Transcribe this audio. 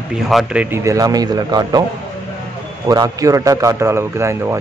Heart rate இது எல்லாமே இதில் காட்டும். ஒரு அக்யூரேட்டாக காட்டுற அளவுக்கு தான் இந்த வாட்ச்.